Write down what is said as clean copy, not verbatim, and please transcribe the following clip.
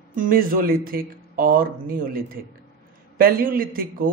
Mesolithic और Neolithic. Palaeolithic को